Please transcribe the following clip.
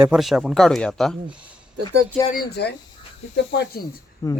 फरशी आपण काढूया आता. तर 4 इंच आहे, तिथं 5 इंच.